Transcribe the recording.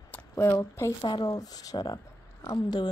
Well, Payfattle, shut up. I'm doing.